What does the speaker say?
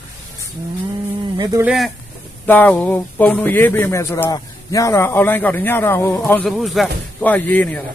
မေသူလင်းသားကိုပုံတူရေးပေးမယ်ဆိုတာညတော့အောက်လိုင်းကောက်တယ်ညတော့ဟိုအောင်စဘူးဆက်သွားရေးနေရတာ။